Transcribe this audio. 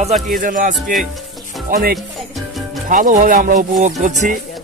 মজাটি যেন আজকে অনেক ভালোভাবে আমরা উপভোগ করছি।